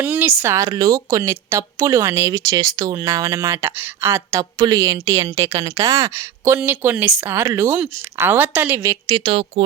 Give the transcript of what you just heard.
కొన్నిసార్లు కొన్ని తప్పులు అనేవి చేస్తూ ఉన్నామన్నమాట. ఆ తప్పులు ఏంటి అంటే కనుక కొన్నిసార్లు అవతలి వ్యక్తితో కూడా.